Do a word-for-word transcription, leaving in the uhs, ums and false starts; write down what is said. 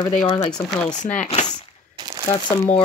They are, like some kind of little snacks. Got some more.